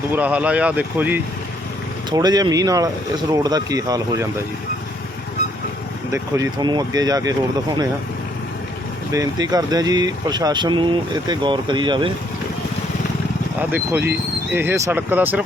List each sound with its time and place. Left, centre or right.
0.1 s speech: centre
6.1 s speech: centre
9.1 s speech: centre
13.6 s speech: centre